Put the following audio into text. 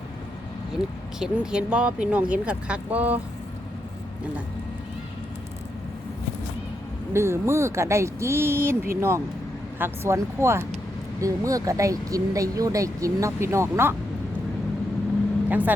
เห็นบ่พี่น้อง เห็นคักๆ บ่ นั่นน่ะ ดื้อมือก็ได้กินพี่น้อง ผักสวนครัว ดื้อมือก็ได้กิน ได้อยู่ได้กินเนาะพี่น้องเนาะ จั่งซั้น